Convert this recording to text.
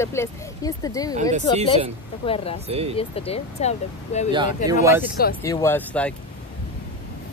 The place. Yesterday we went And the to a place. season. ¿Te acuerdas? Sí. Yesterday, tell them where we went and how much it cost. It was like.